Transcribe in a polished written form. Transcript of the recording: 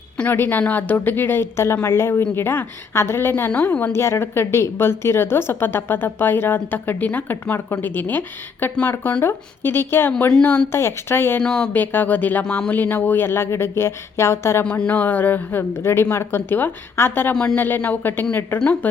ನೋಡಿ, ನಾನು ಆ ದೊಡ್ಡ ಗಿಡ ಇತ್ತಲ್ಲ ಮಳ್ಳೆ ಹೂವಿನ ಗಿಡ, ಅದರಲ್ಲೇ ನಾನು ಒಂದು ಎರಡು ಕಡ್ಡಿ ಬಲ್ತಿರೋದು ಸ್ವಲ್ಪ ದಪ್ಪ ದಪ್ಪ ಇರೋ ಅಂಥ ಕಡ್ಡಿನ ಕಟ್ ಮಾಡ್ಕೊಂಡಿದ್ದೀನಿ. ಕಟ್ ಮಾಡಿಕೊಂಡು ಇದಕ್ಕೆ ಮಣ್ಣು ಅಂತ ಎಕ್ಸ್ಟ್ರಾ ಏನೂ ಬೇಕಾಗೋದಿಲ್ಲ. ಮಾಮೂಲಿ ನಾವು ಎಲ್ಲ ಗಿಡಕ್ಕೆ ಯಾವ ಥರ ಮಣ್ಣು ರೆಡಿ ಮಾಡ್ಕೊತೀವೋ ಆ ಥರ ಮಣ್ಣಲ್ಲೇ ನಾವು ಕಟ್ಟಿಂಗ್ ನೆಟ್ಟರು.